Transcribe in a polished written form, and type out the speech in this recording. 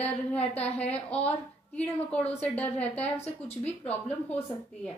डर रहता है और कीड़े मकोड़ों से डर रहता है, उसे कुछ भी प्रॉब्लम हो सकती है।